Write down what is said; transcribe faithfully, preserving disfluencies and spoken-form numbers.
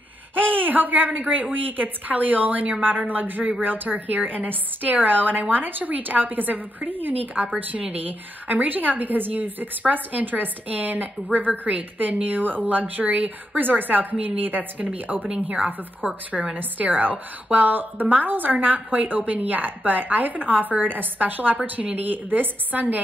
Hey, hope you're having a great week. It's Kelly Olin, your modern luxury realtor here in Estero, and I wanted to reach out because I have a pretty unique opportunity. I'm reaching out because you've expressed interest in Rivercreek, the new luxury resort style community that's gonna be opening here off of Corkscrew in Estero. Well, the models are not quite open yet, but I have been offered a special opportunity this Sunday.